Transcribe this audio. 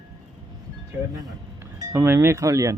เชิญนั่งก่อน ทำไมไม่เข้าเรียน?